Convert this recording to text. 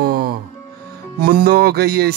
Много есть.